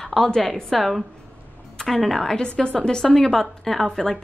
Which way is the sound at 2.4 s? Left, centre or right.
Left.